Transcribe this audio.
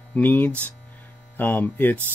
needs. It's